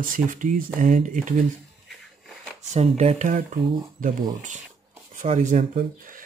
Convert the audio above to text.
Safeties and it will send data to the boards. For example,